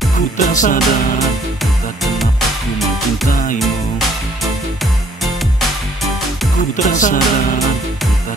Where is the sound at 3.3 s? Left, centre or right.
Left.